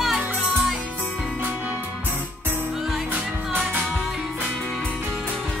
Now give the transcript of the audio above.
Rise, I dip my eyes.